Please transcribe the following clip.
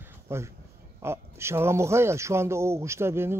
Bak şaka moka ya, şu anda o kuşlar benim.